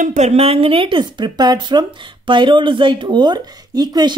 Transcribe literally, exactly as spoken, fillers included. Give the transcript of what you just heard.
Permanganate is prepared from pyrolusite ore. Equation.